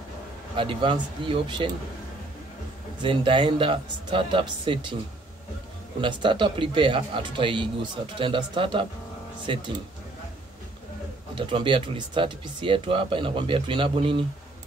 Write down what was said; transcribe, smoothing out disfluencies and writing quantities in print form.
Advanced option, then nitaenda startup setting. Kuna startup repair, hatutaigusa, tutaenda startup setting. Itatuambia tu restart PC yetu hapa, inakwambia tu enable nini?